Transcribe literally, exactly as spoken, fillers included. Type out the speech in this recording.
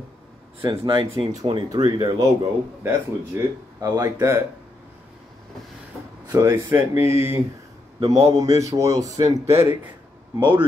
Since nineteen twenty-three, their logo. That's legit. I like that. So they sent me the Marble Mist Royal Synthetic Motor.